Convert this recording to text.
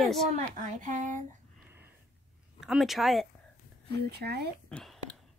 Go on my iPad. I'm gonna try it. You try it?